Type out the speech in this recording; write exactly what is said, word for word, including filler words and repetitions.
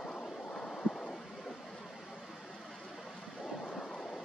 (no speech)